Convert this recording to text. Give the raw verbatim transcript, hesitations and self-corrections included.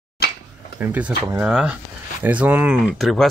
Empieza a caminar. Es un trifásico.